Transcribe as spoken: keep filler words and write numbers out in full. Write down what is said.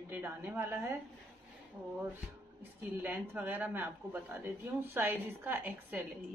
आने वाला है और इसकी लेंथ वगैरह मैं आपको बता देती हूँ। साइज इसका एक्सेल है।